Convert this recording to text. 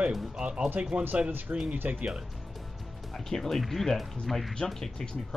I'll take one side of the screen, you take the other. I can't really do that because my jump kick takes me across.